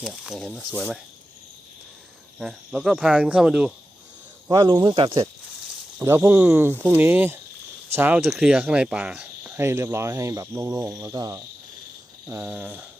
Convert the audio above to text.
เนี่ยเห็นไหมสวยไหม นะแล้วก็พากันเข้ามาดู เพราะว่าลุงเพิ่งตัดเสร็จ เดี๋ยวพรุ่งนี้ เช้าจะเคลียร์ข้างในป่าให้เรียบร้อยให้แบบโล่งๆ แล้วก็